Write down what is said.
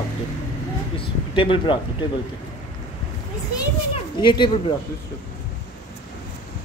इस टेबल पे रख दो, टेबल पे, ये टेबल पे रख दो।